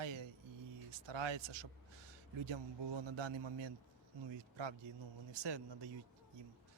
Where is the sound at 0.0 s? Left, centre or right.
Right.